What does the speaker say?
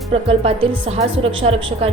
प्रकल्पातील 6 सुरक्षा रक्षकांची.